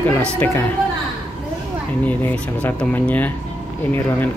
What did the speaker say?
Kelas TK. Ini salah satu temannya. Ini ruangan.